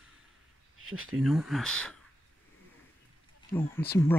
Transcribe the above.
It's just enormous. Oh, and some